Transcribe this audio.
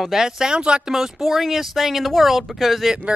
That sounds like the most boringest thing in the world because it very